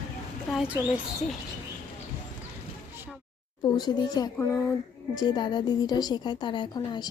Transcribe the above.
প্রায় চলে এসেছি। পৌঁছে দেখি এখনও যে দাদা দিদিরা শেখায় তারা এখনও আসে।